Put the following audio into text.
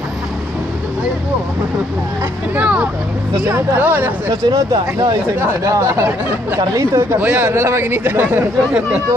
No. ¿No se nota? No se nota. No, dice que no se nota. Carlito, Carlito. Voy a agarrar la maquinita. Carlito.